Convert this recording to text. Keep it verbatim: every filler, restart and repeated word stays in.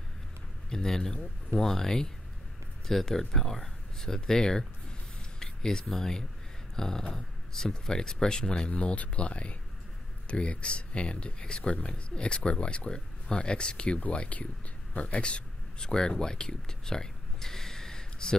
And then y to the third power. So there is my uh, simplified expression when I multiply three x and x squared minus x squared y squared, or x cubed y cubed, or x squared y cubed, sorry. So